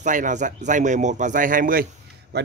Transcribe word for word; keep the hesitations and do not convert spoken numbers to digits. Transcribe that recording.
Dây là dây mười một và dây hai mươi. Và